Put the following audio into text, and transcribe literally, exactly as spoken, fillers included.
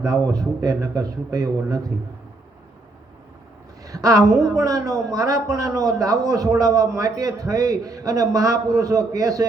દાવો છૂટે, નકર છૂટે એવો નથી. આ હુંપણાનો, મારાપણાનો દાવો છોડાવવા માટે થઈ અને મહાપુરુષો કહે છે.